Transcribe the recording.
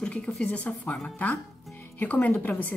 Por que que eu fiz dessa forma, tá? Recomendo pra você.